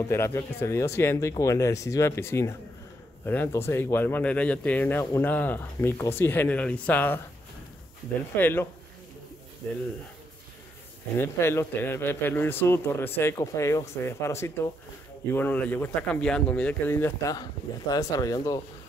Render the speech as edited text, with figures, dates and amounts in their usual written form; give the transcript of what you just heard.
Terapia que se le dio haciendo y con el ejercicio de piscina, ¿verdad? Entonces, de igual manera, ella tiene una micosis generalizada del pelo, en el pelo, tiene el pelo hirsuto, reseco, feo, se desparasitó y bueno, la yegua está cambiando, mire qué linda está, ya está desarrollando.